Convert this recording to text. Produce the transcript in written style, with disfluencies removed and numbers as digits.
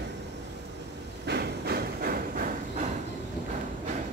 (no speech)